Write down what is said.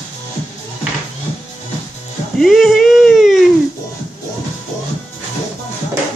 Yee!